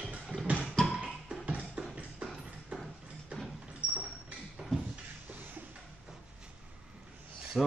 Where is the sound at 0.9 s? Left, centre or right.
Centre.